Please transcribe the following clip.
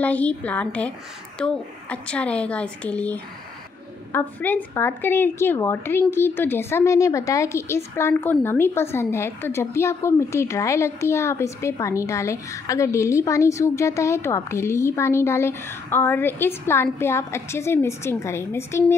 ही plant है तो अच्छा रहेगा इसके लिए। अब फ्रेंड्स बात करें इसकी वाटरिंग की, तो जैसा मैंने बताया कि इस प्लांट को नमी पसंद है, तो जब भी आपको मिट्टी ड्राई लगती है आप इस पर पानी डालें। अगर डेली पानी सूख जाता है तो आप डेली ही पानी डालें। और इस प्लांट पे आप अच्छे से मिस्टिंग करें। मिस्टिंग में।